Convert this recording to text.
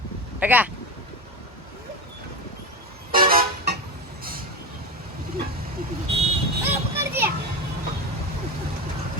ટકા. પકડજે.